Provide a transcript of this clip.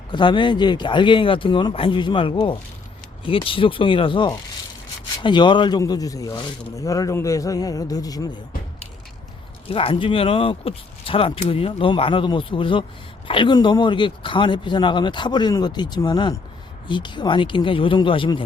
그 다음에 이제 이렇게 알갱이 같은 경우는 많이 주지 말고 이게 지속성이라서 한 열알 정도 주세요. 열알 정도. 열알 정도에서 그냥 이렇게 넣어주시면 돼요. 이거 안 주면은 꽃 잘 안 피거든요. 너무 많아도 못 쓰고. 그래서 밝은 너무 이렇게 강한 햇빛에 나가면 타버리는 것도 있지만은 이끼가 많이 끼니까 요 정도 하시면 됩니다.